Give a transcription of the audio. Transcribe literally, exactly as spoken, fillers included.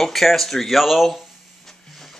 Castor yellow.